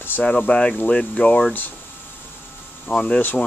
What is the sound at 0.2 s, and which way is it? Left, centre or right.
Speech, left.